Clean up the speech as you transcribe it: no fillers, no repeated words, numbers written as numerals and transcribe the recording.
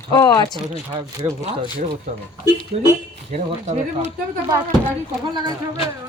ও আচ্ছা। ঝেড়ে ভরতে হবে, ঝেড়ে ভরতে হবে, ঝেড়ে ভরতে হবে। ঝেড়ে ভরতে হবে, তারপর আবার গাড়ির কভার লাগাতে হবে।